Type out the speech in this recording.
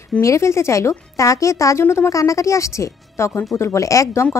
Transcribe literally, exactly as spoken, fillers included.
মেরে ফেলতে চাইলো তাকে, তার জন্য তোমার কান্নাকাটি আসছে? তখন পুতুল বলে, একদম।